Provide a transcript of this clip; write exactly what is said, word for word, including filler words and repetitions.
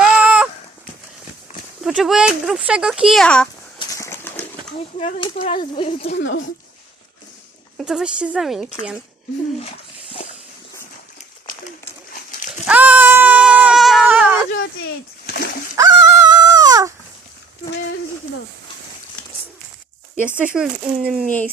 Potrzebuję grubszego kija. Nie, nie poradzę z moją toną. No to weź się zamień kijem. Aaaa! Wyrzucić! Aaaa! Próbuję wyrzucić los. Jesteśmy w innym miejscu.